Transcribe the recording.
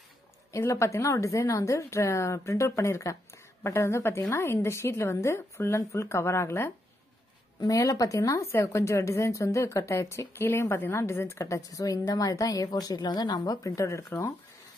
இதில் பார்த்தீங்கன்னா ஒரு டிசைனை வந்து பிரிண்ட் அவுட் பண்ணியிருக்கேன். பட் அது வந்து பார்த்தீங்கன்னா இந்த ஷீட்டில் வந்து full and full cover ஆகலை. மேலே பார்த்தீங்கன்னா கொஞ்சம் டிசைன்ஸ் வந்து கட் ஆயிடுச்சு, கீழேயும் பார்த்தீங்கன்னா டிசைன்ஸ் கட் ஆயிடுச்சு. ஸோ இந்த மாதிரி தான் A4 ஷீட்டில் வந்து நம்ம பிரிண்ட் அவுட் எடுக்கிறோம்.